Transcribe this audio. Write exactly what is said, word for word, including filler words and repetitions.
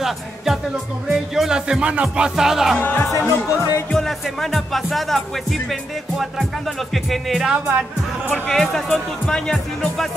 Ya te lo cobré yo la semana pasada. Ya se lo cobré yo la semana pasada. Pues sí, pendejo, atracando a los que generaban. Porque esas son tus mañas y no pasa.